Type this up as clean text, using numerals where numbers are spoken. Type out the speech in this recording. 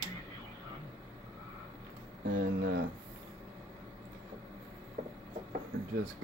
And we're just